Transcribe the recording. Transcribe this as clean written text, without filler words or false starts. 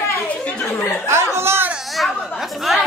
I ain't gonna lie. That's